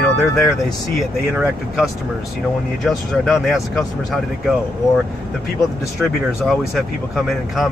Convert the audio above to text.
They're there, they see it, they interact with customers. When the adjusters are done, they ask the customers, how did it go? Or the people at the distributors always have people come in and comment.